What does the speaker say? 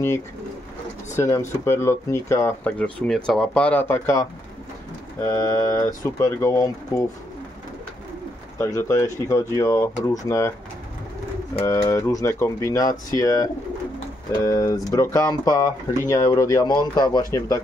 Synem superlotnika, także w sumie cała para taka super gołąbków. Także to jeśli chodzi o różne kombinacje z Brokampa, linia Eurodiamonta, właśnie w